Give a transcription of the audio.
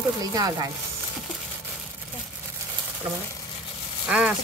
Telinga guys. Ah.